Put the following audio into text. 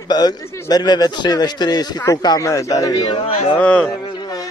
Ve 2, ve 3, ve 4 vždycky koukáme tady, jo. No.